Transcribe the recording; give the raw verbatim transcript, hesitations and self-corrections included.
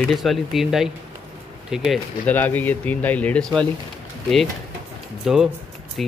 Ladies वाली तीन die, ठीक है। इधर आ गई ये तीन डाई लेडीज़ वाली, एक दो तीन।